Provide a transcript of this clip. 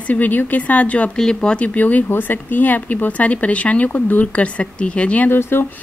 ऐसी वीडियो के साथ जो आपके लिए बहुत ही उपयोगी हो सकती है, आपकी बहुत सारी परेशानियों को दूर कर सकती है। जी हाँ दोस्तों,